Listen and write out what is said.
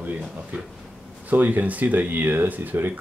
Okay. So you can see the ears is very.